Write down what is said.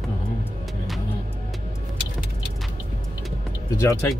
Did y'all take